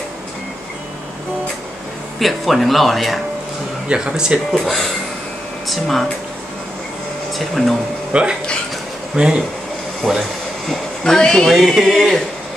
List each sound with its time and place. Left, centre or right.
2.1 s speech: centre
3.9 s speech: centre
4.5 s speech: centre
7.3 s speech: centre
8.1 s speech: centre
10.0 s speech: centre
11.4 s speech: centre